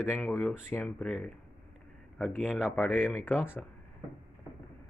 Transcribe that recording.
Tengo yo siempre aquí en la pared de mi casa.